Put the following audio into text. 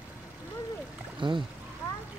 ها.